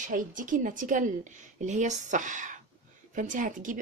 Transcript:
هيديكي النتيجة اللي هي الصح. فانت هتجيبي.